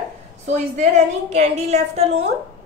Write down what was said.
So is there any candy left alone?